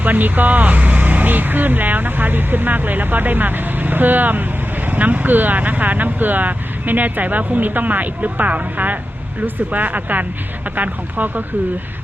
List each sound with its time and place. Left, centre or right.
0.0 s speech: right